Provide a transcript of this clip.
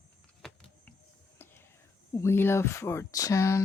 Wheel of Fortune.